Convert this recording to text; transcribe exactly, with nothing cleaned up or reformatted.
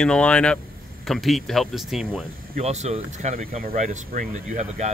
In the lineup, compete to help this team win. You also, it's kind of become a rite of spring that you have a guy.